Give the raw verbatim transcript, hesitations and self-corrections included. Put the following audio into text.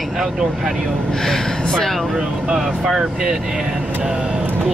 Outdoor patio, like fire So- grill, uh, fire pit, and uh,